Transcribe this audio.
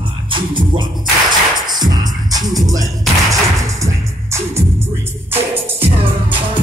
To the right, slide to the left, back, 2, 3, 4, turn, turn.